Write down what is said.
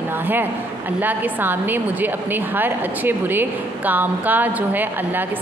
है। अल्लाह के सामने मुझे अपने हर अच्छे बुरे काम का जो है अल्लाह के।